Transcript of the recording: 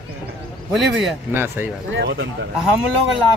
बोलिए भैया। ना सही बात, बहुत अंतर है। हम लोग।